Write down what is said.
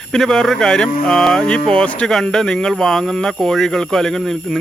പിന്നെ വേറൊരു കാര്യം, ഈ പോസ്റ്റ് കണ്ട് നിങ്ങൾ വാങ്ങുന്ന കോഴികൾക്കോ അല്ലെങ്കിൽ